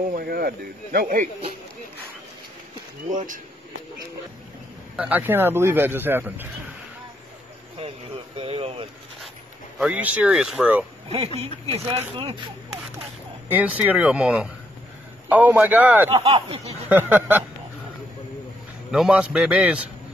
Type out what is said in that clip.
Oh my god, dude. No, hey. What? I cannot believe that just happened. Are you serious, bro? En serio, mono. Oh my god. No mas bebés.